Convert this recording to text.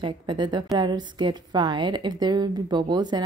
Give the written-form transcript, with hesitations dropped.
Check whether the potatoes get fried. If there will be bubbles, then